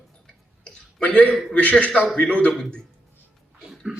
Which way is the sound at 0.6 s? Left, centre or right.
Left.